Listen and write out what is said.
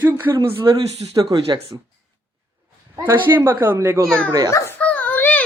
Tüm kırmızıları üst üste koyacaksın. Taşıyın bakalım Legoları buraya. Nasıl oraya?